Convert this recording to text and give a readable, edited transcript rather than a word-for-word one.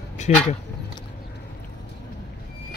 ठीक है।